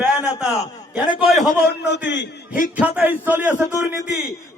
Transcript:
নেতা, কেনেকৈ হ'ব উন্নতি? শিক্ষাতে চলি আছে দুৰ্নীতি।